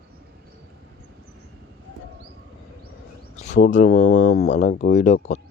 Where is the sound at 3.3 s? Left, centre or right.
Left.